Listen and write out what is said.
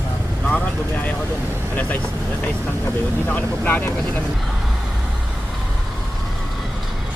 Nakaraan, bumiyaya ko doon. Alas 6, alas 6 ng gabi. Hindi na ako nagpa-planner kasi.